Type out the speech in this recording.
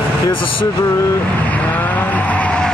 Here's a Subaru, and